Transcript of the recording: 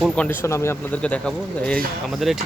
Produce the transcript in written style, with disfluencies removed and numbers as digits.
ফুল condition আমি আপনাদেরকে দেখাবো। এই আমাদের এই।